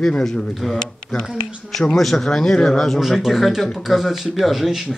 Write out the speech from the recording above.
Между людьми. Да. Да. Конечно. Чтобы мы сохранили разум на планете. Мужики хотят показать себя, а женщины